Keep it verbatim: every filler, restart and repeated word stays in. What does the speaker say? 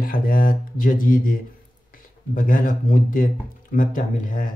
حاجات جديدة بقالك مدة ما بتعملها.